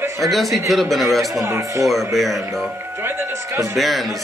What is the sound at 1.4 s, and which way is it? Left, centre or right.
Speech, right.